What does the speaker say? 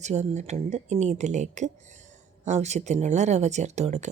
വന്നിട്ടുണ്ട്. ഇനി ഇതിലേക്ക് ആവശ്യത്തിനുള്ള റവ ചേർത്ത് കൊടുക്കുക.